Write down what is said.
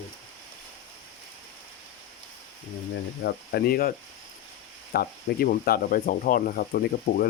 นี่ครับ อันนี้ก็ ตัดเมื่อกี้ผมตัดออกไป2ท่อนนะครับ ตัวนี้ก็ปลูกได้